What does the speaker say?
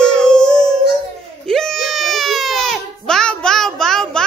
Yeah! Bye, bye, bye, bye.